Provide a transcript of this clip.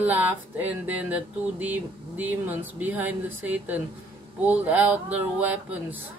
Laughed, and then the two demons behind the Satan pulled out their weapons.